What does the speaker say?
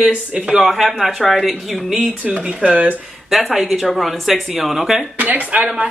If you all have not tried it, you need to, because that's how you get your grown and sexy on, okay? Next item I